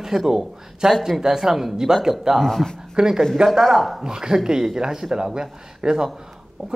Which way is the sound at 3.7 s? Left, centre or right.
Centre.